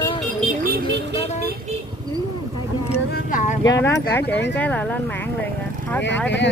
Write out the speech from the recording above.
Giờ đó kể chuyện cái là lên mạng liền à.